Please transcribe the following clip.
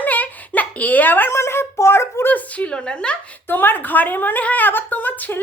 না এ আবার মনে হয় পরপুরুষ ছিল না, না তোমার ঘরে মনে হয় আবার তোমার ছেলে।